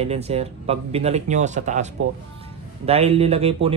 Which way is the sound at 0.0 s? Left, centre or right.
Centre.